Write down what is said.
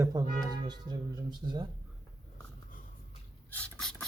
Yapabiliriz, gösterebilirim size.